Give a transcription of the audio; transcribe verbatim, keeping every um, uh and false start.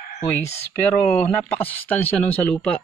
waste, pero napakasustansya nun sa lupa.